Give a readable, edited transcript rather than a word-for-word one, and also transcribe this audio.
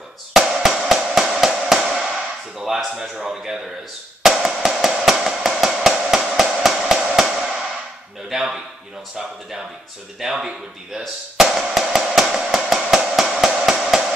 So the last measure altogether is no downbeat. You don't stop with the downbeat. So the downbeat would be this.